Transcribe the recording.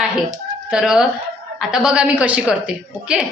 आहे. तर आता बघा मी कशी करते. ओके.